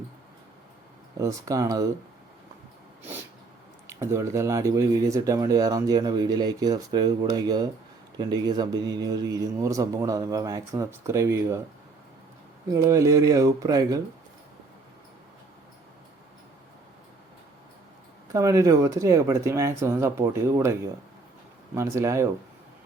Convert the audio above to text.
റിസ്ക്കാണത്. അതുപോലത്തെ അടിപൊളി വീഡിയോസ് കിട്ടാൻ വേണ്ടി വേറെ ഒന്നും ചെയ്യേണ്ട, video like, subscribe കൂടെ വയ്ക്കുക. 20K സബിന് ഇനി ഒരു 200 സബും കൂടെ വന്നപ്പോൾ മാക്സിമം സബ്സ്ക്രൈബ് ചെയ്യുക. നിങ്ങളുടെ വിലയേറിയ അഭിപ്രായങ്ങൾ കമൻറ്റ് രൂപത്തിൽ രേഖപ്പെടുത്തി മാക്സിമം സപ്പോർട്ട് ചെയ്ത് കൂടെ വയ്ക്കുക. മനസ്സിലായോ?